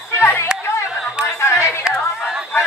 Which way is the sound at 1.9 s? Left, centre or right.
Centre.